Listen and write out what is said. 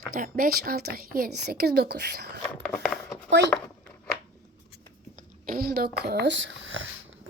4, 5, 6, 7, 8, 9. Oy. 9.